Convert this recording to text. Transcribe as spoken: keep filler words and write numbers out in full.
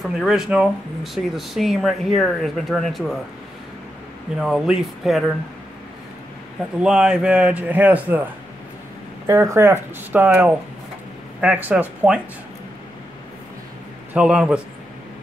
From the original, you can see the seam right here has been turned into a, you know, a leaf pattern. Got the live edge. It has the aircraft style access point. It's held on with